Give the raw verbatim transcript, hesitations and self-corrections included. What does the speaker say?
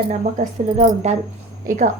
నమ్మకస్తులుగా ఉంటారు. ఇక.